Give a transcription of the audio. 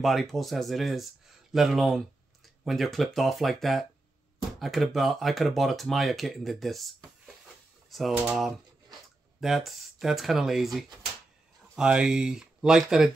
Body posts as it is, let alone when they're clipped off like that. I could have bought a Tamiya kit and did this. So that's kind of lazy. I like that it